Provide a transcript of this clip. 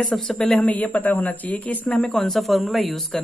सबसे पहले हमें ये पता होना चाहिए कि इसमें हमें कौन सा फॉर्मूला यूज करना।